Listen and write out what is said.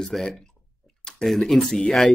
That in NCEA,